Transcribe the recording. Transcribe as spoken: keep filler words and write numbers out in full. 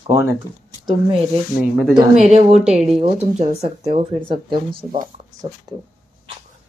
कौन है तू? तुम मेरे नहीं, मैं तो तुम मेरे वो टेढ़ी हो, तुम चल सकते हो, फिर सकते हो, मुझसे बात कर सकते हो।